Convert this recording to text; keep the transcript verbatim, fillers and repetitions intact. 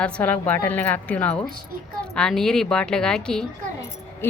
ಸೊಲಾಗ ಬಾಟಲ್ನಾಗ ಹಾಕ್ತೀವಿ ನಾವು. ಆ ನೀರು ಈ ಬಾಟ್ಲಿಗೆ ಹಾಕಿ.